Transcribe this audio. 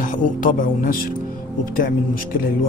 حقوق طبع ونشر وبتعمل مشكلة.